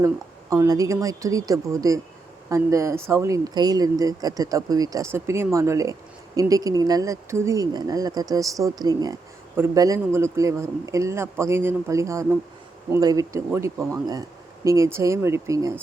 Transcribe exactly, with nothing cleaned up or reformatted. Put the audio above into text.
அவன் அதிகமாய் துதித்த போது அந்த சவுலின் கையிலிருந்து கர்த்தர் தப்புவித்தார். ஸோ பிரியமானவர்களே, இன்றைக்கு நீங்கள் நல்லா துதியுங்க, நல்ல கர்த்தரை ஸ்தோத்திரிங்க. ஒரு பலன் உங்களுக்குள்ளே வரும். எல்லா பகைஞனும் பழிகாரனும் உங்களை விட்டு ஓடி போவாங்க. நீங்கள் ஜெயம் எடுப்பீங்க.